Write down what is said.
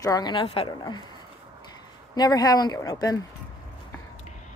Strong enough, I don't know. Never had one get one open.